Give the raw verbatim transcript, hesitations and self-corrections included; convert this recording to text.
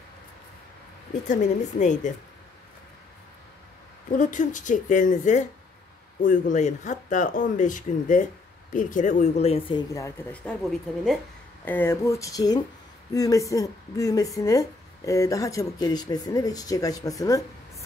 Vitaminimiz neydi? Bunu tüm çiçeklerinize uygulayın. Hatta on beş günde bir kere uygulayın sevgili arkadaşlar. Bu vitamini e, bu çiçeğin büyümesi, büyümesini, e, daha çabuk gelişmesini ve çiçek açmasını